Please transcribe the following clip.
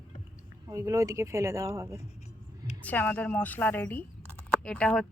ওইগুলো ওইদিকে ফেলে দেওয়া হবে। হচ্ছে আমাদের মশলা রেডি। এটা হচ্ছে।